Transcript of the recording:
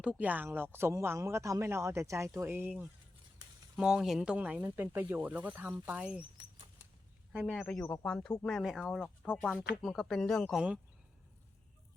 ทุกอย่างหรอกสมหวังมันก็ทำให้เราเอาแต่ใจตัวเอง มองเห็นตรงไหนมันเป็นประโยชน์เราก็ทำไป ให้แม่ไปอยู่กับความทุกข์แม่ไม่เอาหรอกเพราะความทุกข์มันก็เป็นเรื่องของ